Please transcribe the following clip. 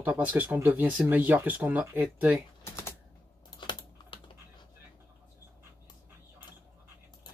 Parce que ce qu'on devient, c'est meilleur que ce qu'on a été.